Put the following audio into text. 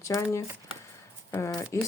І